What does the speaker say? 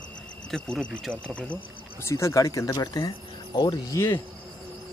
तो पूरे व्यू चारों तरफ ले लो और सीधा गाड़ी के अंदर बैठते हैं। और ये।